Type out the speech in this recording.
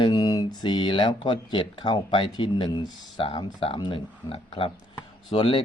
1 4 แล้วก็ 7 เข้าไปที่ 1331 นะครับ ส่วนเลข